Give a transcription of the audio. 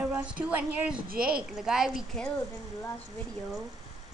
Rush 2, and here's Jake, the guy we killed in the last video.